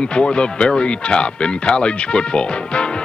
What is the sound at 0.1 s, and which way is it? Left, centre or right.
Speech, left.